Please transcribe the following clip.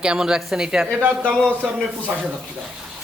কেমন রাখছেন এটা? এটার দামও হচ্ছে আপনার 85,000 টাকা।